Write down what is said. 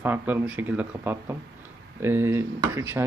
Farkları bu şekilde kapattım. Şu.